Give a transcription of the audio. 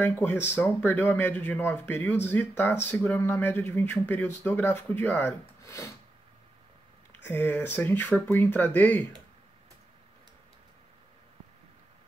Em correção, perdeu a média de 9 períodos e está segurando na média de 21 períodos do gráfico diário. Se a gente for para o intraday,